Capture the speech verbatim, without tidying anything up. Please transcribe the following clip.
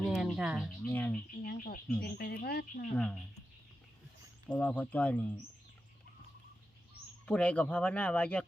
แม่นค่ะ แม่น อิหยังก็เป็นไปได้เบิดเนาะ อ่าเพราะว่าพ่อจ้อยนี่ ผู้ใดก็ภาวนาว่าอย่า